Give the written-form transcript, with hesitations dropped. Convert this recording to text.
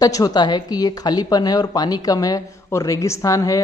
Touch होता है कि ये खालीपन है और पानी कम है और रेगिस्तान है।